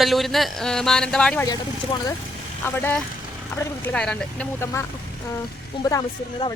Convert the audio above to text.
ഗൂഡല്ലൂരിൽ നിന്ന് മാനന്തവാടി വഴിയാട്ടോ തിരിച്ചു പോണത്. അവിടെ ഒരു വീട്ടിൽ കയറാണ്ട്. എന്റെ മൂത്തമ്മ മുമ്പ് താമസിച്ചിരുന്നത്.